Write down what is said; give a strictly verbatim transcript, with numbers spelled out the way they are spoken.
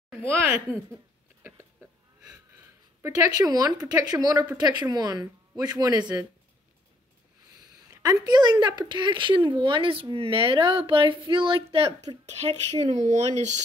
One. Protection one, protection one, or protection one? Which one is it? I'm feeling that protection one is meta, but I feel like that protection one is